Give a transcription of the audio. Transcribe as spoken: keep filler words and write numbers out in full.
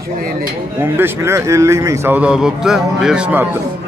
o'n besh million ellik ming savdo bo'pti, berishmabdi.